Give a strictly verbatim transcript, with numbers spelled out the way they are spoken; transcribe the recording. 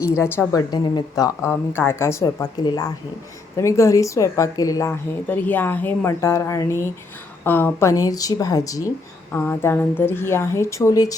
इराच्या बड्डेनिमित्त मी काय काय स्वयंपाक केलेला आहे. तर मी घरीच स्वयंपाक केलेला आहे. तर ही आहे मटार आणि पनीरची भाजी. त्यानंतर ही आहे छोलेची.